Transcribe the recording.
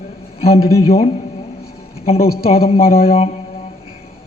Antony John, നമ്മുടെ ഉസ്താദന്മാരായ.